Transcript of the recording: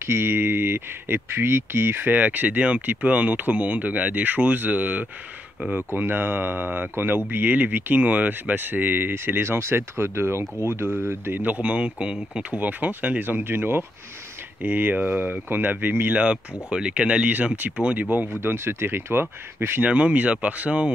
Et puis qui fait accéder un petit peu à un autre monde, à des choses qu'on a oubliées. Les Vikings, bah, c'est les ancêtres en gros des Normands qu'on trouve en France, hein, les hommes du Nord, et qu'on avait mis là pour les canaliser un petit peu. On dit bon, on vous donne ce territoire, mais finalement, mis à part ça,